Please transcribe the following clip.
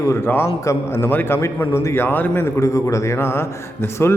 ஒரு ராங் அந்த மாதிரி கமிட்மெண்ட் வந்து யாருமே அது கொடுக்கக்கூடாது. ஏன்னா இந்த சொல்.